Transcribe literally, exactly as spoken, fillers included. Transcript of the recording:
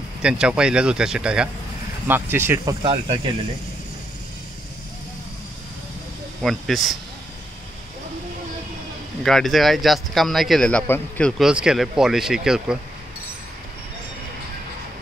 त्यांच्या पहिल्याच होत्या सीटा ह्या. मागची सीट फक्त अल्टर केलेले, वन पीस. गाडीचं काय जास्त काम नाही केलेलं आपण, किरकोळच केलं आहे, पॉलिशी किरकोळ.